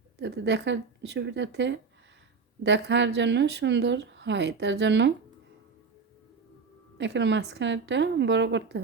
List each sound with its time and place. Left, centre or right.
0.2 s speech: right
7.0 s speech: right